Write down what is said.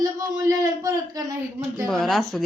बघून लिहिलं परत का नाही म्हणते. बरं, असू दे.